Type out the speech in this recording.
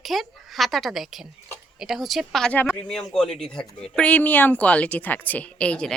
দেখেন হাতাটা দেখেন, এটা হচ্ছে পাজামা, প্রিমিয়াম কোয়ালিটি থাকবে, এটা প্রিমিয়াম কোয়ালিটি থাকছে। এই যে।